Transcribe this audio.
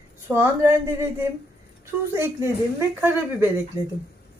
Soğan rendeledim, tuz ekledim ve karabiber ekledim.